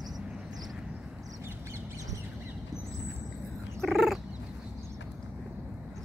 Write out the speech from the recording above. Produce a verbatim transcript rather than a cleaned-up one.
(no speech)